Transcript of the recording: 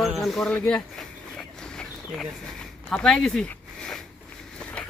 গান করার লেগে ঠিক আছে, হাঁপায় গেছি।